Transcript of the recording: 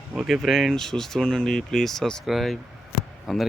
Okay friends, చూస్తూ ఉండండి. Please subscribe. అందరికి.